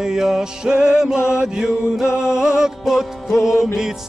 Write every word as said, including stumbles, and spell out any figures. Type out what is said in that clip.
Jaše mlad junak pod komic.